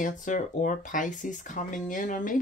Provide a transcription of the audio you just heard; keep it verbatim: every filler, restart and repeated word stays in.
Cancer or Pisces coming in, or maybe